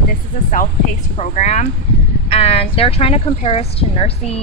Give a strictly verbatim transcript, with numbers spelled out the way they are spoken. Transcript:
This is a self-paced program, and they're trying to compare us to nursing.